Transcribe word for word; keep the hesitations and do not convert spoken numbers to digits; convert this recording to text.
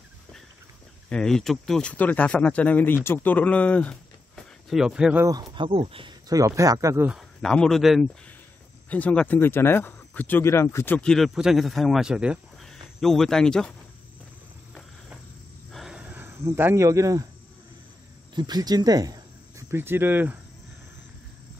예, 이쪽도 축도를 다 쌓아놨잖아요. 근데 이쪽 도로는 저 옆에 하고 저 옆에 아까 그 나무로 된 펜션 같은 거 있잖아요. 그쪽이랑 그쪽 길을 포장해서 사용하셔야 돼요. 요 위에 땅이죠. 땅이 여기는 두 필지인데 두 필지를